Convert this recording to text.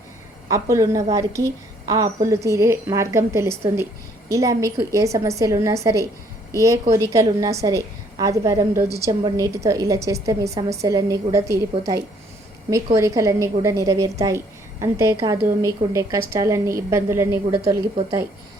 అప్పులున్న వారికి ఆ అప్పులు తీరే మార్గం తెలుస్తుంది. ఇలా మీకు ఏ సమస్యలున్నా సరే, ఏ కోరికలున్నా సరే ఆదివారం రోజు చెంబుడు నీటితో ఇలా చేస్తే మీ సమస్యలన్నీ కూడా తీరిపోతాయి. మీ కోరికలన్నీ కూడా నెరవేరుతాయి. అంతేకాదు మీకుండే కష్టాలన్నీ ఇబ్బందులన్నీ కూడా తొలగిపోతాయి.